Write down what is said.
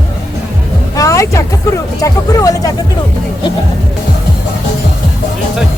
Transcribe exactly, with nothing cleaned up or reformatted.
Hi, ചക്കക്കുരു, ചക്കക്കുരു പോലെ ചക്കക്കുരു.